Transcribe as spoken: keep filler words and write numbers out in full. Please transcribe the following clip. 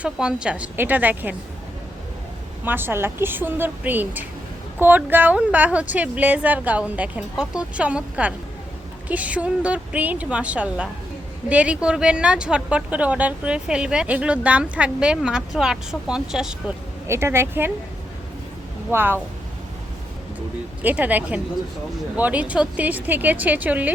পঞ্চাশ। এটা দেখেন, মাশাল্লাহ, কি সুন্দর print. Coat gown বা হচ্ছে ব্লেজার গাউন, দেখেন কত চমৎকার, কি সুন্দর প্রিন্ট, মাশাল্লাহ। দেরি করবেন না, ঝটপট করে অর্ডার করে ফেলবেন। এগুলোর দাম থাকবে মাত্র আটশো পঞ্চাশ করে। এটা দেখেন, ওয়াও। এটা দেখেন, বডি ছত্রিশ থেকে ছেচল্লিশ।